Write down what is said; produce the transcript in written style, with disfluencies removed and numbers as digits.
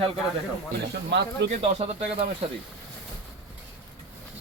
খেয়াল করে দেখাও, মাত্র 10,000 টাকা দামের শাড়ি।